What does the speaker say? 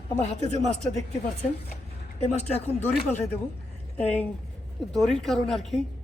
আমার হাতে যে মাছটা দেখতে পাচ্ছেন, এই মাছটা এখন দড়ি পাল্টে দেবো। এই দড়ির কারণে আর কি।